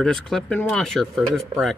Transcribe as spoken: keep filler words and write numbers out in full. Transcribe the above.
This clip and washer for this bracket.